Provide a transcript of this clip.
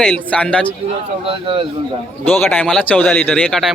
राहील अंदाज? दोघं टायमाला 14 लिटर, एका टायम.